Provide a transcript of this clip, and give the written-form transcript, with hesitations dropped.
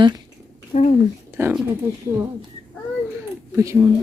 Tamam. Tamam. Ya da şu var. Bakayım ona.